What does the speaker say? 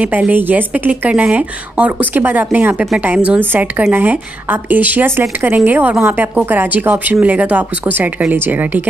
पहले येस पे क्लिक करना है और उसके बाद आपने यहाँ पे अपना time zone set करना है। आप एशिया सेलेक्ट करेंगे और वहाँ पे आपको कराची का ऑप्शन मिलेगा तो आप उसको सेट कर लीजिएगा, ठीक है।